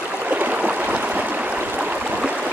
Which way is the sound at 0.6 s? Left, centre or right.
Right.